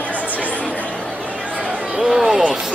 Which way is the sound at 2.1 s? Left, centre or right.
Centre.